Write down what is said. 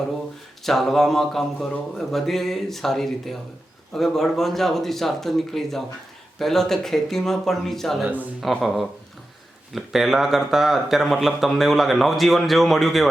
કરો, ચાલવામાં કામ કરો, એ બધે સારી રીતે આવે. હવે બળબંજા સુધી ચાલતો નીકળી જાઉં. પહેલાં તો ખેતીમાં પણ નહીં ચાલે મને. ઓહો, એટલે પહેલા કરતા અત્યારે મતલબ તમને એવું લાગે નવજીવન જેવું મળ્યું કેવાય.